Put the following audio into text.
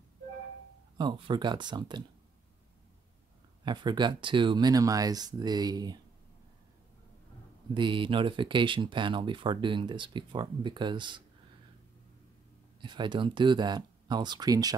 Oh, forgot something. I forgot to minimize the notification panel before doing this, because if I don't do that, I'll screenshot.